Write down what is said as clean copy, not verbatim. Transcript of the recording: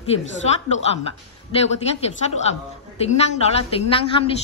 Kiểm soát độ ẩm ạ. Đều có tính năng kiểm soát độ ẩm. Tính năng đó là tính năng.